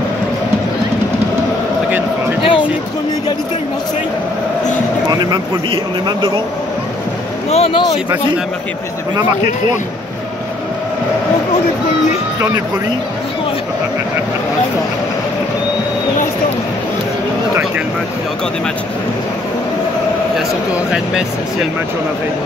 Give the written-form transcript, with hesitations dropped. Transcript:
T'inquiète, Eh, on est premier égalité avec Marseille. On est même premier, on est même devant. Non, non, Si, bah si. On a marqué plus de buts. On a marqué 3, nous. On est premier. On est premier. Ouais. Pour l'instant. Putain, quel match. Il y a encore des matchs. Il y a surtout Rennes-Metz aussi. Quel match on a fait.